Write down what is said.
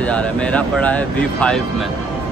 जा रहा है। मेरा पड़ा है B5 में।